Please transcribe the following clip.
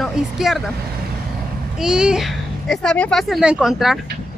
Izquierda. Y está bien fácil de encontrar.